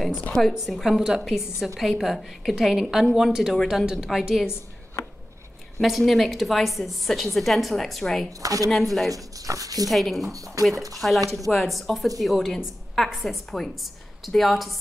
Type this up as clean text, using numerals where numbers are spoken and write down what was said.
Quotes and crumbled up pieces of paper containing unwanted or redundant ideas. Metonymic devices such as a dental x-ray and an envelope containing with highlighted words offered the audience access points to the artist's